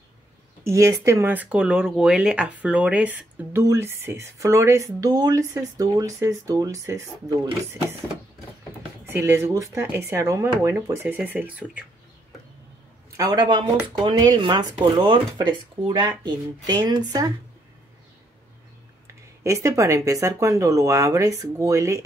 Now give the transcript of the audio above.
Y este Más Color huele a flores dulces, flores dulces, dulces, dulces, dulces. Si les gusta ese aroma, bueno, pues ese es el suyo. Ahora vamos con el Más Color Frescura Intensa. Este, para empezar, cuando lo abres, huele